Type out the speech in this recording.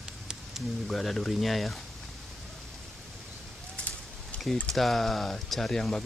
Ini juga ada durinya ya. Kita cari yang bagus.